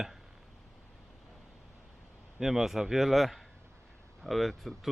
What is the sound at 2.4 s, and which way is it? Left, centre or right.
Speech, centre.